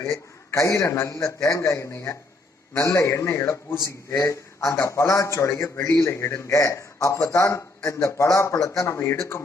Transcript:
கையில நல்ல தேங்காய் எண்ணெயை நல்ல எண்ணெயில பூசிக்கிட்டு அந்த பலாச்சோலையை வெளியில எடுங்க. அப்பதான் இந்த பலாப்பழத்தை நம்ம எடுக்க.